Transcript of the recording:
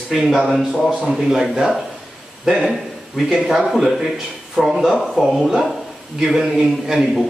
Spring balance or something like that, then we can calculate it from the formula given in any book.